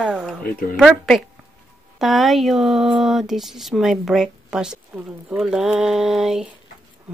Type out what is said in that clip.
Perfect. Tayo. This is my breakfast. Gulay.